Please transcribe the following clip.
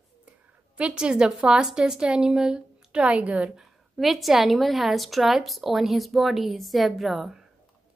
Which is the fastest animal? Tiger. Which animal has stripes on his body? Zebra.